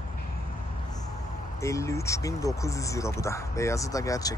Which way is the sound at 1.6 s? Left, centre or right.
Centre.